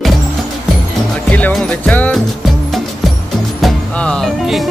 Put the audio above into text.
Aquí le vamos a echar. Aquí.